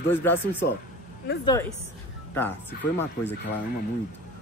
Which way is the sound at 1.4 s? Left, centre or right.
Centre.